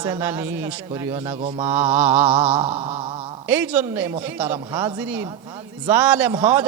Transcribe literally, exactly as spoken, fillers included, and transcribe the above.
নালিশ করিও না গো মা। এই জন্যে মোহতারাম হাজিরিন, জালেম হজ।